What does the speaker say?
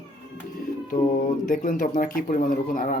তো দেখলেন তো আপনারা কী পরিমাণের উকুন। আর।